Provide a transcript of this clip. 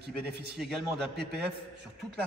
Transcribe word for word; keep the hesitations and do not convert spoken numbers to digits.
Qui bénéficie également d'un P P F sur toute la